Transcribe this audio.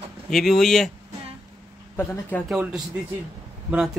ये भी वही है। हाँ। पता ना क्या क्या उल्टी सीधी चीज बनाती।